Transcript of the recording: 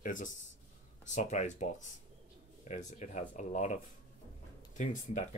Is a surprise box, as it has a lot of things that